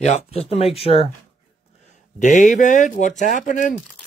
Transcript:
Yeah, just to make sure. David, what's happening?